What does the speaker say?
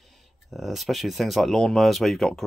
Especially with things like lawnmowers where you've got